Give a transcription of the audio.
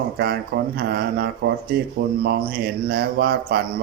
การค้นหาอนาคตที่คุณมองเห็นและวาดฝัน